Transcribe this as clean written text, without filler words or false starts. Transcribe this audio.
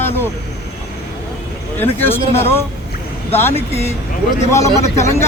వెనకేసుకున్నారో దానికి ఇవాళ మన తెలంగాణ.